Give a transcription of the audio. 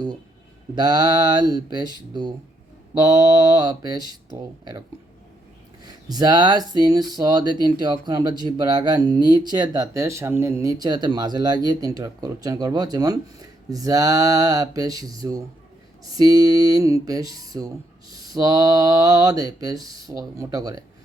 দাল পেশ দু, ত পেশ তো, এরকম। জা সিন সদ তিনটি অক্ষর আমরা জিহ্বার আগা নিচে দাঁতের সামনে নিচে দাঁতের মাঝে লাগিয়ে তিনটি অক্ষর উচ্চারণ করব। যেমন জা পেশ জু, সিন পেশ সু, সদ পেশ সো, মোটা করে।